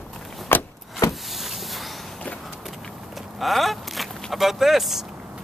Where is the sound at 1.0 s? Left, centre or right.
Left.